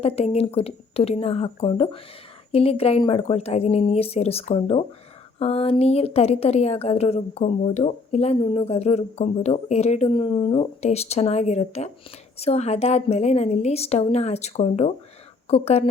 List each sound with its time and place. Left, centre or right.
0.0 s a woman's voice: left